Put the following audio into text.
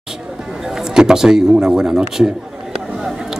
Que paséis una buena noche.